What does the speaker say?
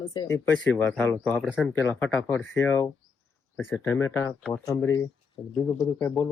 એ પછી વાત. હાલો, તો આપણે છે ને પેલા ફટાફટ સેવ, પછી ટમેટા, કોથમરી અને બીજું બધું કઈ બોલવું.